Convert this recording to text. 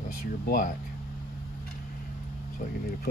That's your black. So you need to put